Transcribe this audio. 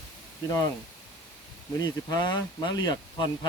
พี่น้อง มื้อนี้สิพามาเรียกท่อนไผ่